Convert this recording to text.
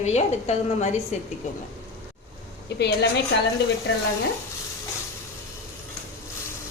தேவையோ அதுக்கு தகுந்த மாதிரி சேர்த்திக்கோங்க. இப்போ எல்லாமே கலந்து விட்டுறலாங்க.